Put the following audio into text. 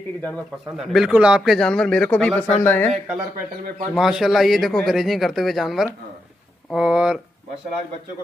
जानवर पसंद आने। बिल्कुल आपके जानवर मेरे को भी पसंद आए हैं। कलर पैटर्न में माशाल्लाह। ये देखो ग्रेजिंग करते हुए जानवर। और माशाल्लाह आज बच्चों को।